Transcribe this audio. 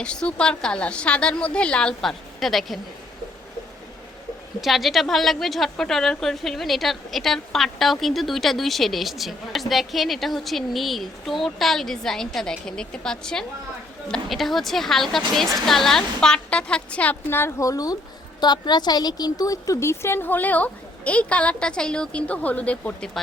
Super colour, সাদার মধ্যে লাল পাড়। এটা দেখেন, যার যেটা ভালো লাগবে ঝটপট অর্ডার করে ফেলবেন। এটার পাড়টাও কিন্তু দুইটা দুই শেডে এসছে। দেখেন, এটা হচ্ছে নীল, টোটাল ডিজাইনটা দেখেন, দেখতে পাচ্ছেন? এটা হচ্ছে হালকা পেস্ট কালার, পাড়টা থাকছে আপনার হলুদ। তো আপনারা চাইলে কিন্তু একটু ডিফারেন্ট হলেও এই কালারটা চাইলেও কিন্তু হলুদে পড়তে পারেন।